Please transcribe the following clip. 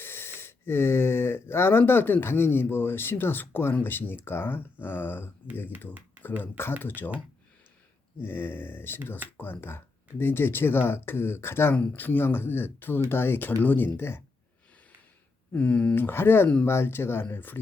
예, 안 한다 할 때는 당연히 뭐 심사숙고하는 것이니까 여기도 그런 카드죠. 예, 심사숙고한다. 근데 이제 제가 그 가장 중요한 것은 둘 다의 결론인데, 화려한 말재간을 부리.